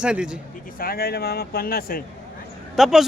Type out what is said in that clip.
सांगितली? तिची सांगायला मामा 50 आहे. तपास.